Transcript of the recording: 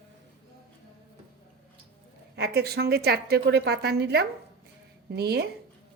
এক এক সঙ্গে চারটে করে পাতা নিলাম, নিয়ে।